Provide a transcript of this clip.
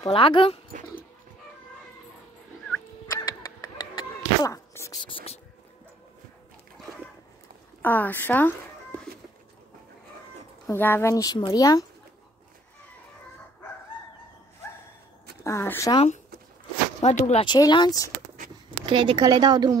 Pe lagă. Așa. A venit și Maria. Așa. Mă duc la ceilalți. Crede că le dau drumul.